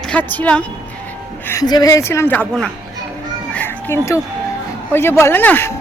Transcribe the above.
খাচ্ছিলাম যে ভেবেছিলাম যাব না, কিন্তু ওই যে বলে না।